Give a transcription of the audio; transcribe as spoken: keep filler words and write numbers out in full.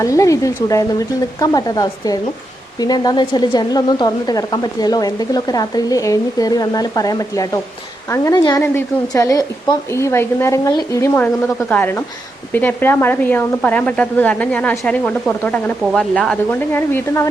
നല്ല രീതിയിൽ ചൂടായിരുന്നു. വീട്ടിൽ നിൽക്കാൻ പറ്റാത്ത അവസ്ഥയായിരുന്നു. പിന്നെ എന്താണെന്ന് വെച്ചാൽ ജനലൊന്നും തുറന്നിട്ട് കിടക്കാൻ പറ്റില്ലല്ലോ, എന്തെങ്കിലുമൊക്കെ രാത്രിയിൽ എഴിഞ്ഞ് കയറി വന്നാൽ പറയാൻ പറ്റില്ല കേട്ടോ. അങ്ങനെ ഞാൻ എന്ത് ചെയ്തു വെച്ചാൽ ഇപ്പം ഈ വൈകുന്നേരങ്ങളിൽ ഇടി മുഴങ്ങുന്നതൊക്കെ കാരണം പിന്നെ എപ്പോഴാണ് മഴ പെയ്യാമെന്ന് പറയാൻ പറ്റാത്തത് കാരണം ഞാൻ ആശാനെയും കൊണ്ട് പുറത്തോട്ട് അങ്ങനെ പോകാറില്ല. അതുകൊണ്ട് ഞാൻ വീട്ടിൽ നിന്ന് അവൻ